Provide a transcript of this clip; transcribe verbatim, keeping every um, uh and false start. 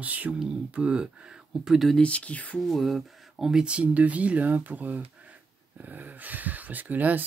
On peut, on peut donner ce qu'il faut euh, en médecine de ville, hein, pour, euh, euh, parce que là,